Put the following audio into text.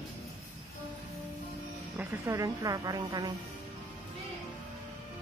Nasa 7th floor pa rin kami.